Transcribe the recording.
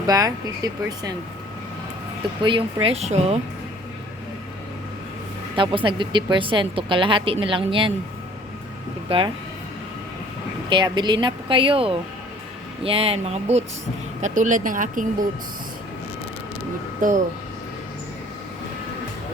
Diba? 50%. Ito po yung presyo. Tapos nag 50%. To kalahati na lang yan. Diba? Kaya bili na po kayo. Yan, mga boots. Katulad ng aking boots. Ito.